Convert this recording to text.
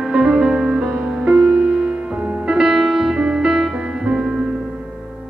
(no speech)